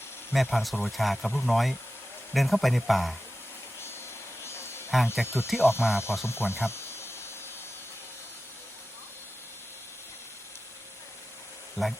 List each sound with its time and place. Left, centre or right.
0.5 s speech: centre
4.4 s a sound: left
5.2 s speech: left
6.2 s cricket: left
11.8 s speech: centre